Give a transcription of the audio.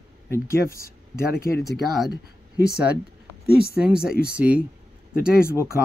and gifts dedicated to God, he said, "These things that you see, the days will come.